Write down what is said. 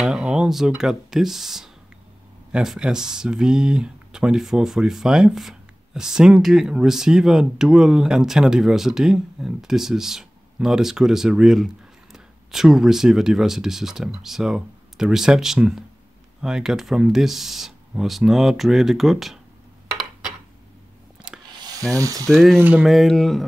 I also got this FSV 2445, a single receiver dual antenna diversity, and this is not as good as a real two receiver diversity system. So the reception I got from this was not really good. And today in the mail